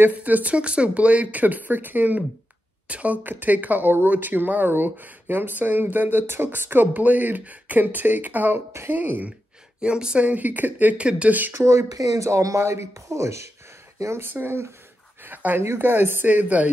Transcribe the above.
If the Totsuka Blade could freaking take out Orochimaru, you know what I'm saying? Then the Totsuka Blade can take out Pain. You know what I'm saying? It could destroy Pain's almighty push. You know what I'm saying? And you guys say that